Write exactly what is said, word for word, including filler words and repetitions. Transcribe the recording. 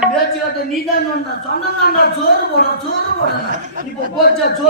பேச்சு கட்ட நீ தான் சொன்ன சொன்னா சோறு போட சோறு போடணும். இப்போ போச்சா சோறு.